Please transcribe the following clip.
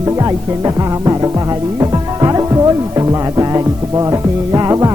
আইসেন আমার বাড়ি, আর কই তোলা গাড়ি বসে আবার।